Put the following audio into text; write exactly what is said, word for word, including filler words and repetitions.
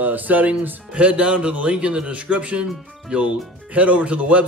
Uh, settings. Head down to the link in the description. You'll head over to the website.